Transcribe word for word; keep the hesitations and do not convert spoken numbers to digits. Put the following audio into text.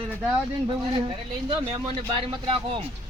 જવા દે ને ભાઈ. ઘરે લઈને જાઓ, મહેમાનને બારી મત રાખો આમ.